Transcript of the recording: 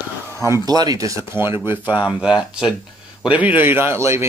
I'm bloody disappointed with that. So whatever you do, you don't leave